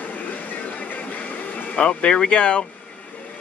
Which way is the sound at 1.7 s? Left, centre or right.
Left.